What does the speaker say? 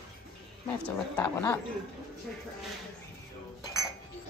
I have to look that one up.